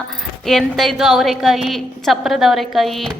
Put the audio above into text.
ಎಂತ ಇದು ಅವರೆಕಾಯಿ, ಚಪ್ರದ ಅವರೆಕಾಯಿ.